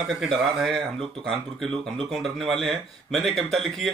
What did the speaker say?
करके डरा रहे हैं। हम लोग तो कानपुर के लोग, हम लोग क्यों डरने वाले हैं। मैंने कविता लिखी है।